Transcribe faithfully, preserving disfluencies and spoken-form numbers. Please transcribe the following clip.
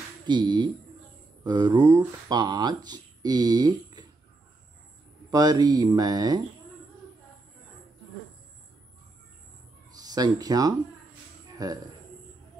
कि रूट पाँच एक परिमेय संख्या है।